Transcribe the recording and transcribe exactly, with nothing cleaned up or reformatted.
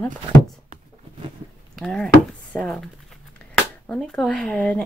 Put. All right, so let me go ahead.